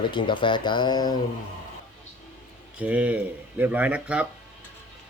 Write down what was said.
ไปกินกาแฟกัน โอเค เรียบร้อยนะครับ